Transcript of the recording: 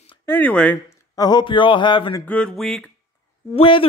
Anyway, I hope you're all having a good week. Weather.